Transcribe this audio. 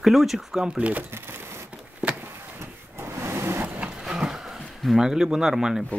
Ключик в комплекте. Могли бы нормальный получить.